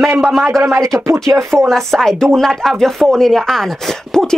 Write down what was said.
Remember, my God Almighty, to put your phone aside. Do not have your phone in your hand. Put it